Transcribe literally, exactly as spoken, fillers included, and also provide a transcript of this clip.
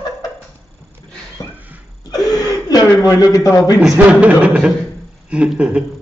Ya vemos lo que estaba pensando.